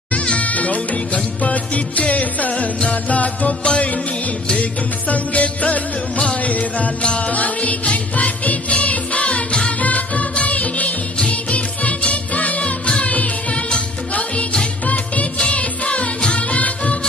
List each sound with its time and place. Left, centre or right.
0.1 s music: left
9.8 s music: left